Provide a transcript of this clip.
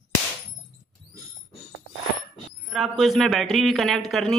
अगर आपको इसमें बैटरी भी कनेक्ट करनी।